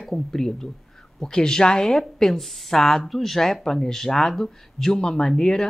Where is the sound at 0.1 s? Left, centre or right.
Centre.